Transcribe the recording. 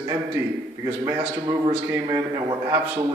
Empty because Master Movers came in and were absolutely